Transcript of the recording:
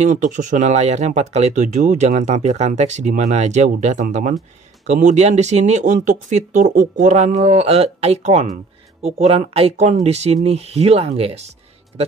Untuk susunan layarnya 4x7, jangan tampilkan teks di mana aja udah teman-teman. Kemudian di sini untuk fitur ukuran icon. Ukuran icon di sini hilang guys. Kita